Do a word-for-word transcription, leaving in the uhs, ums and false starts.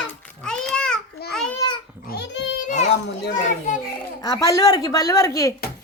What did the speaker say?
ആ, പല്ല് പറിക്ക്, പല്ല് പറിക്ക്.